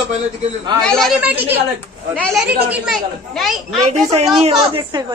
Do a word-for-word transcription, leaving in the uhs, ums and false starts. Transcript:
पहले टिकट ले। नहीं ले रही मैं टिकट, नहीं ले रही टिकट मैं नहीं। लेडीज है नहीं है वो देखते।